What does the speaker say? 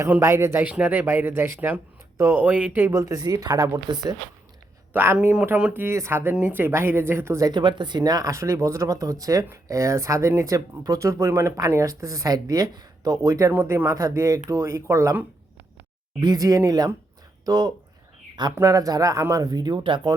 এখন বাইরে যাইস না রে, বাইরে যাইস না। তো ওইটাই বলতেছি, ঠাডা পড়তেছে। তো আমি মোটামুটি ছাদের নিচে, বাহিরে যেহেতু যাইতে পারতেছি না, আসলেই বজ্রপাত হচ্ছে, ছাদের নিচে প্রচুর পরিমাণে পানি আসতেছে সাইড দিয়ে। তো ওইটার মধ্যে মাথা দিয়ে একটু করলাম, ভিজিয়ে নিলাম। তো আপনারা যারা আমার ভিডিওটা